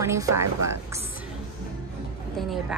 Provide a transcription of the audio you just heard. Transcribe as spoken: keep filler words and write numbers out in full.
twenty-five bucks. They need